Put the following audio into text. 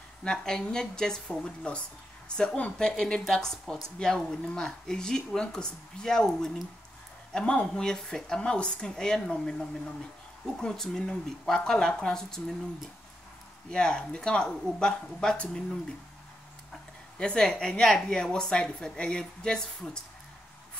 Na ɛnyɛ just for weight loss. Sɛ wompɛ any dark spot biara wɔ w'anim a, ɛyi wrinkles biara wɔ w'anim. Ɛma wo ho yɛ fɛ, ɛma wo skin ɛyɛ nɔme nɔme nɔme. Wo kunu tumi nom bi, w'akwadaa koraa nso tumi nom bi. Yeah, meka wo ba tumi nom bi. Yɛ sɛ ɛnyɛ adeɛ a ɛwɔ side effect, ɛyɛ just fruit.